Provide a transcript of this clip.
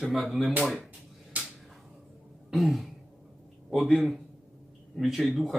Меду немає. Один відчайдуха.